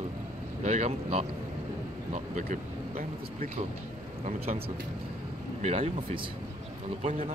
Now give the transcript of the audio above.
¿Ya llegamos? No. No, ¿de qué? Déjame te explico. Dame chance. Mira, hay un oficio. Nos lo pueden llenar.